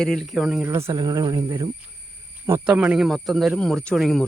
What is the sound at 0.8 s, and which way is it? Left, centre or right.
Speech, centre.